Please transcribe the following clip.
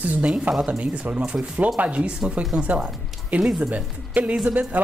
Preciso nem falar também que esse programa foi flopadíssimo e foi cancelado. Elizabeth. Elizabeth, ela